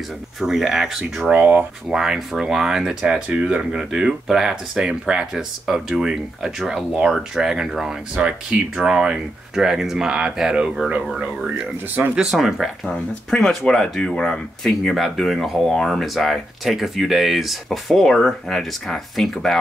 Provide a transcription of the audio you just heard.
For me to actually draw line for line the tattoo that I'm gonna do, but I have to stay in practice of doing a large dragon drawing. So I keep drawing dragons in my iPad over and over and over again, just so I'm in practice. That's pretty much what I do when I'm thinking about doing a whole arm, is I take a few days before and I just kind of think about